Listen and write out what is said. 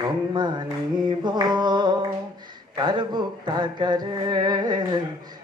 Ngong manibo, karbuk takar.